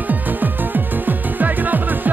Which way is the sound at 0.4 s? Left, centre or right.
Right.